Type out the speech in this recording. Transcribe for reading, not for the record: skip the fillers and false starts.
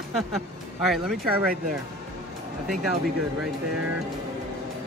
All right, let me try right there. I think that'll be good right there.